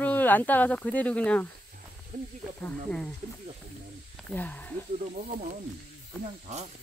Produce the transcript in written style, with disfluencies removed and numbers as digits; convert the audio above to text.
안 따가서 그대로 그냥. 천지가 뽕나무, 네. 천지가 뽕나무. 야. 이거 뜯어 먹으면 그냥 다.